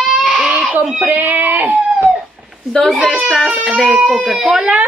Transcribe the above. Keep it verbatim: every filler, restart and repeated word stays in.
Y compré dos de estas de Coca-Cola.